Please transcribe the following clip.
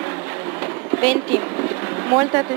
20. Molta attenzione.